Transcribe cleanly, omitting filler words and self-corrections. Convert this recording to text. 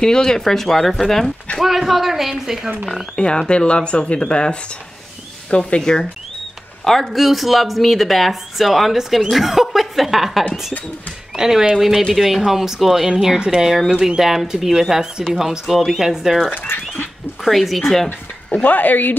Can you go get fresh water for them? When I call their names, they come to me. Yeah, they love Sophie the best. Go figure. Our goose loves me the best, so I'm just going to go with that. Anyway, we may be doing homeschool in here today, or moving them to be with us to do homeschool because they're crazy to... What are you